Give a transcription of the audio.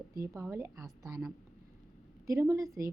Deepavali Asthanam. Tirumala Shri.